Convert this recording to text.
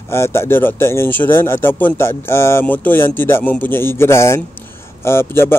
Tak ada road tax dengan insurans ataupun tak, motor yang tidak mempunyai geran, pejabat.